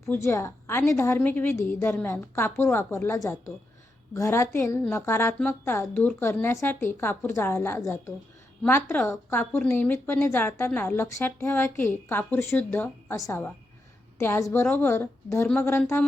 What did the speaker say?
पूजा आणि धार्मिक विधी दरम्यान कापूर वापरला जातो. घरातील नकारात्मकता दूर करण्यासाठी कापूर जाळला जातो. मात्र कापूर नियमितपणे जाळताना लक्षात ठेवा की कापूर शुद्ध असावा. त्याचबरोबर धर्मग्रंथामध्ये.